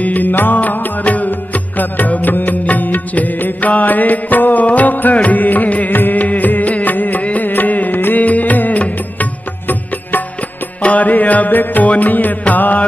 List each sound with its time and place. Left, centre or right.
0.0 s music: left